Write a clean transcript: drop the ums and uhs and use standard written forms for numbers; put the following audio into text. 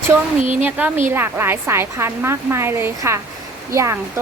ช่วงนี้เนี่ยก็มีหลากหลายสายพันธุ์มากมายเลยค่ะ อย่าง